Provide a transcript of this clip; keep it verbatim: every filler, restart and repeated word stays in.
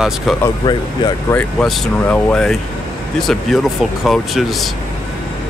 Oh, great, yeah, Great Western Railway. These are beautiful coaches.